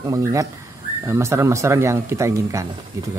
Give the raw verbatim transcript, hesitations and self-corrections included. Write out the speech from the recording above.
Mengingat masteran-masteran yang kita inginkan gitu kan.